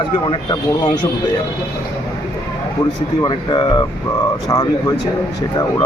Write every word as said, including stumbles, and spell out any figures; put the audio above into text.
আজকে অনেকটা বড় অংশ ঢুকে যাবে। পরিস্থিতি অনেকটা আহ, স্বাভাবিক হয়েছে, সেটা ওরা।